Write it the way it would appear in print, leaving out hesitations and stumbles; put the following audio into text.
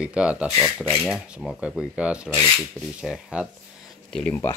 Ika atas orderannya. Semoga Ibu Ika selalu diberi sehat, dilimpah.